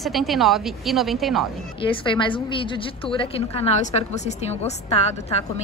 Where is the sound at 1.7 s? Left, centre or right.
Centre.